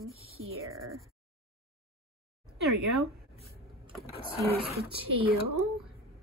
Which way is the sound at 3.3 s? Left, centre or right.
Right.